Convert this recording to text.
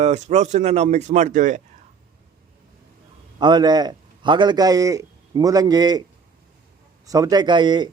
ಸ್ಪ್ರೌಟ್ಸನ್ನು ನಾವು ಮಿಕ್ಸ್ ಮಾಡ್ತೀವಿ. ಆಮೇಲೆ ಹಾಗಲಕಾಯಿ, ಮೂಲಂಗಿ, ಸೌತೆಕಾಯಿ.